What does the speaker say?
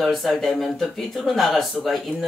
8살 되면 또 삐뚤어 나갈 수가 있는.